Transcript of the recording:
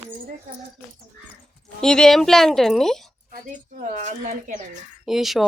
ఇదేం ప్లాంట్ అండి? అది అందానికేనండి. ఇది షో.